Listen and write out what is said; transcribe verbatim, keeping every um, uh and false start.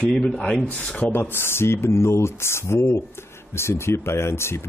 Geben eins Komma sieben null zwei. Wir sind hier bei eins Komma sieben.